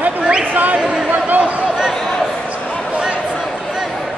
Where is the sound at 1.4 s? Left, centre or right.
Centre.